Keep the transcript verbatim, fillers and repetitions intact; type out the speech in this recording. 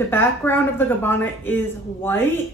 The background of the Gabbana is white.